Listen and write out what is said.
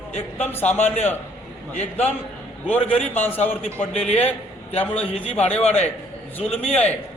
एकदम सामान्य, एकदम गोरगरीब माणसावरती पडलेली आहे. त्यामुळं ही जी भाडेवाढ आहे जुलमी आहे.